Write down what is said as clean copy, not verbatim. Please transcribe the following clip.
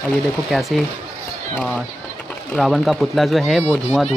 और ये देखो कैसे रावण का पुतला जो है वो धुआं।